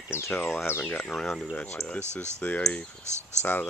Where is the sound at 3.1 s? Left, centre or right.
Right.